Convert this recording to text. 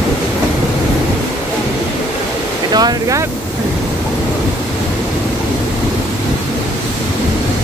Ito ano digat?